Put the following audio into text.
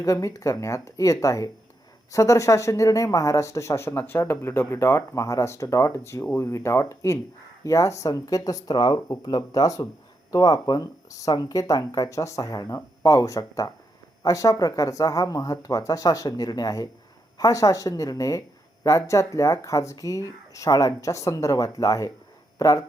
निर्गमित करण्यात येत आहे. सदर शासन निर्णय महाराष्ट्र शासनाच्या ww.maharashtra.gov.in या संकेतस्थळावर उपलब्ध असून तो आपण संकेतांकाच्या सहाय्यानं पाहू शकता. अशा प्रकारचा हा महत्त्वाचा शासन निर्णय आहे. हा शासन निर्णय राज्यातल्या खाजगी शाळांच्या संदर्भातला आहे.